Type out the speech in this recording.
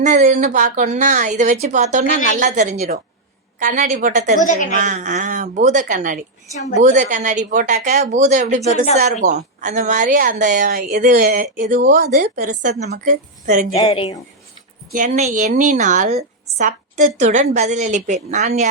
என்னதுன்னு பார்க்கணுன்னா இதை வச்சு பார்த்தோன்னா நல்லா தெரிஞ்சிடும். கண்ணாடி போட்டால் தெரிஞ்சிடுமா? பூத கண்ணாடி. பூத கண்ணாடி போட்டாக்க பூதம் எப்படி பெருசாக இருக்கும், அந்த மாதிரி அந்த எதுவோ அது பெருசாக நமக்கு தெரிஞ்சிடும். தெரியும். என்னை எண்ணினால் சப்தத்துடன் பதிலளிப்பேன். நான்.